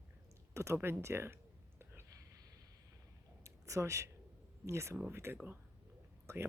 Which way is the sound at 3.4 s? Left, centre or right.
Right.